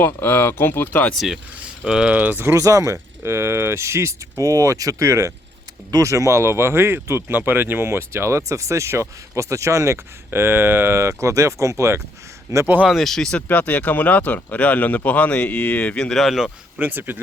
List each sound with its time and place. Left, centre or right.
0.0 s speech: left
1.1 s speech: centre
2.1 s speech: right
2.6 s speech: right
12.5 s speech: right
12.9 s speech: centre
13.3 s speech: left
16.0 s speech: centre
16.2 s speech: centre
16.7 s speech: right